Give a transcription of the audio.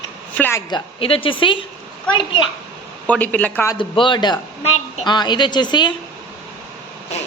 Flag. ఇది వచ్చేసి? కోడిపిల్ల. కోడి పిల్ల కాదు, బర్డ్. బర్డ్. ఇది వచ్చేసి?